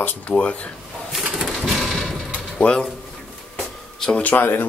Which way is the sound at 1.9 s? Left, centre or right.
Centre.